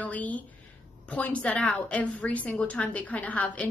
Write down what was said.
Points that out every single time they kind of have.